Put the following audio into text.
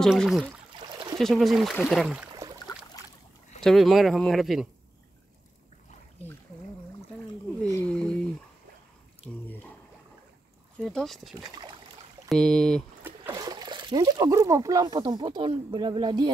Sebelah sini. Sebelah sini supaya terang. Sebelah menghadap sini. Ini. Sudah toh? Sudah, sudah. Ini. Nanti Pak Guru bawa pulang potong-potong, belah-belah dia.